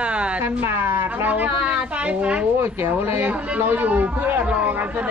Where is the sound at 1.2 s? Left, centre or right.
Right.